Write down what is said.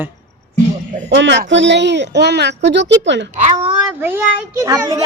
ઓમ આખું લઈ, ઓમ આખું જોકી પણ. એ ઓય ભાઈ, આઈ.